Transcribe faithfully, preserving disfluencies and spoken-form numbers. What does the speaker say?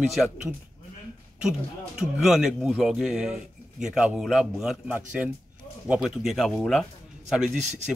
Tout tout tout grand nèg bourgeois gen gen kavo là, Brandt, Maxen, ou après tout gen kavo là, ça veut dire c'est.